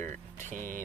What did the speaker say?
13.